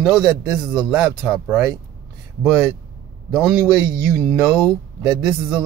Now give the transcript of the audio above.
Know that this is a laptop, right? But the only way you know that this is a